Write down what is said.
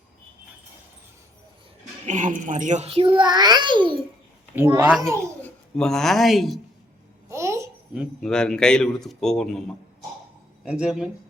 அம்மாடியோ. வாய் வாய். வேற கையில் கொடுத்து போகணுமா? என்ஜாமி.